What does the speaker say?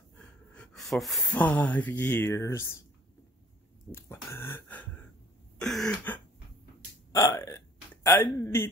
For 5 years. I need